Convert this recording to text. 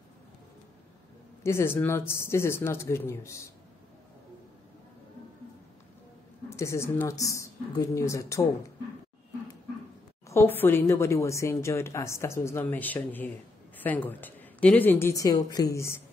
This is not good news. This is not good news at all. Hopefully nobody was injured, as that was not mentioned here. Thank God. The news in detail, please.